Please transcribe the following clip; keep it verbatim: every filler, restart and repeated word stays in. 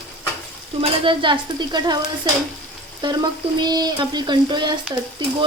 तुम्हाला जर जास्त तिखट हवं असेल तर मग तुम्ही आपली कंटोळी असतात ती गोल.